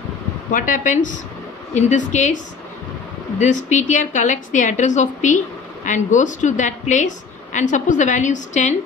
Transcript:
What happens in this case? This PTR collects the address of P and goes to that place, and suppose the value is 10.